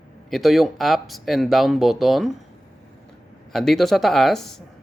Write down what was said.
Ito yung ups and down button. At dito sa taas,